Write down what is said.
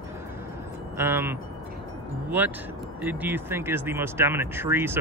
What do you think is the most dominant tree so